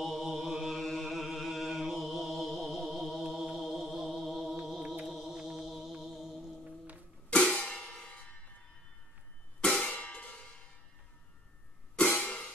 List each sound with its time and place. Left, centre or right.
0.0 s mantra: centre
7.2 s music: left
9.6 s cymbal: centre
12.0 s music: left